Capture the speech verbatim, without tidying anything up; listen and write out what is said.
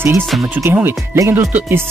ही समझ चुके होंगे। लेकिन दोस्तों इस।